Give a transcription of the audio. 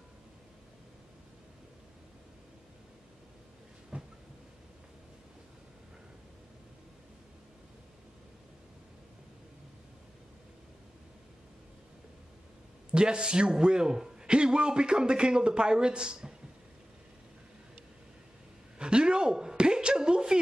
Yes, you will. He will become the king of the pirates. You know, picture Luffy.